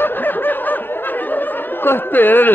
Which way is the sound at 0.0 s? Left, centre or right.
Left.